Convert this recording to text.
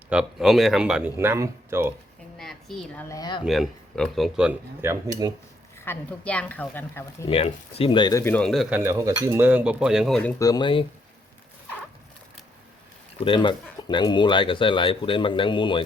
ครับเอาแม่หำบาดนี่น้ำเจ้า เป็นหน้าที่เราแล้ว แม่นเอาสองส่วนแถมนิดนึง คั่นทุกอย่างเข้ากันค่ะวันที่ แม่นซิมได้เด้อพี่น้องเด้อคันแล้วเฮาก็ซิมเมืองบ่พอหยังเฮาก็ยังเติมไหมผู้ใดมักหนังหมูหลายก็ใส่หลายผู้ใดมักหนังหมูหน่อย